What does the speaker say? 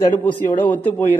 தடுப்பூசியோட ஒத்து போகிறது.